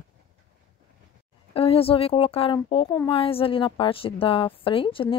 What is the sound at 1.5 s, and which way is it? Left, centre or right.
A woman's voice, left.